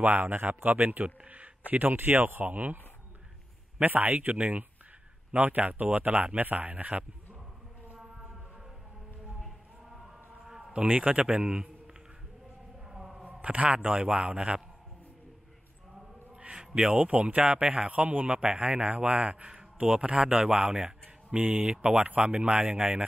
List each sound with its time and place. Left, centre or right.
0.0 s speech: right
1.7 s speech: right
2.5 s speech: right
3.8 s speech: right
9.4 s a sound: centre
10.7 s a man's voice: right
12.9 s a sound: centre
13.2 s a man's voice: right
16.5 s a man's voice: right
18.3 s a man's voice: right
21.4 s speech: right